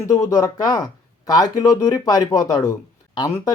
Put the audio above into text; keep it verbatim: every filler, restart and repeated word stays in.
జంతువు దొరక్క కాకిలో దూరి పారిపోతాడు. అంత.